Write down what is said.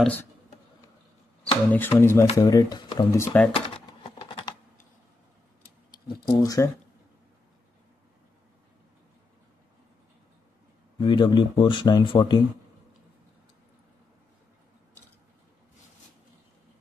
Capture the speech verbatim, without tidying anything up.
So next one is my favorite from this pack, the Porsche V W Porsche nine fourteen.